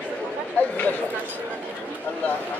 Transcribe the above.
أي مشهد. هلا.